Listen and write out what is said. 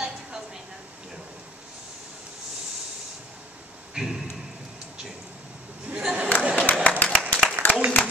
Like to close my hand. Yeah. Jane. Only.